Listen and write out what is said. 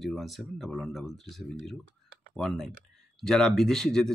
01711337019। যারা বিদেশে যেতে